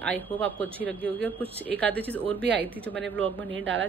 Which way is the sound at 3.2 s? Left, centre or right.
Right.